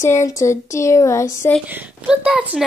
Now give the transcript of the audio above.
Santa dear, I say, but that's